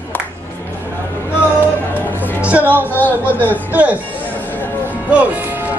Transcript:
1, 0. Vamos a dar el cuento de 3, 2.